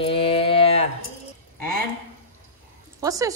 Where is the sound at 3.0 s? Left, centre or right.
Centre.